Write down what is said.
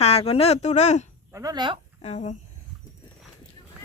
หาก่อนเด้อตู้เด้อ ไปรถแล้ว เอา